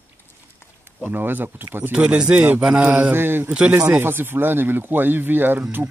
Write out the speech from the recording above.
Unaweza kutupatia Utuelezee utuelezee. Mfano fasi fulani vilikuwa hivi.